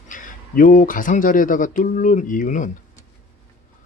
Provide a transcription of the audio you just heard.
요 가장자리에다가 뚫는 이유는